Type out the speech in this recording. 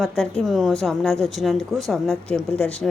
మొత్తానికి మేము సోమనాథ్ వచ్చినందుకు సోమనాథ్ టెంపుల్ దర్శనం.